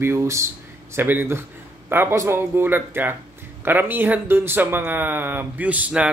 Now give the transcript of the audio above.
Views, 72. Tapos magugulat ka, karamihan dun sa mga views.